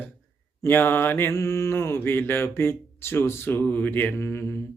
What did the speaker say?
ഞാനെന്നു വിലപിച്ചു സൂര്യൻ.